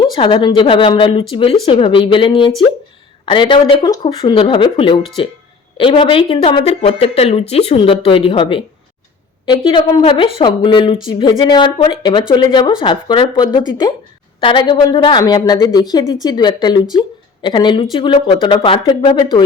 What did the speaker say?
সাধারণ যেভাবে আমরা লুচি বেলি সেভাবেই বেলে নিয়েছি। আর এটাও দেখুন খুব সুন্দরভাবে ফুলে উঠছে। এইভাবেই কিন্তু আমাদের প্রত্যেকটা লুচি সুন্দর তৈরি হবে। একই রকমভাবে সবগুলো লুচি ভেজে নেওয়ার পর এবার চলে যাব সার্ভ করার পদ্ধতিতে। তার আগে বন্ধুরা, আমি আপনাদের দেখিয়ে দিচ্ছি দু একটা লুচি। এখানে লুচিগুলো কতটা পারফেক্টভাবে তৈরি।